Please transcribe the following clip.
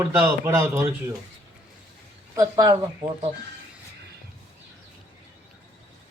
પડાવ ધોરછીઓ. પપ્પા ફોટો.